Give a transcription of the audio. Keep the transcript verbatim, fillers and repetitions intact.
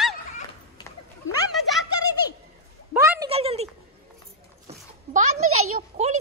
मैं मजाक कर रही थी, बाहर निकल जल्दी, बाद में जाइयो। खोल।